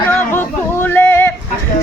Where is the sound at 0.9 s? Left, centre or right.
Left.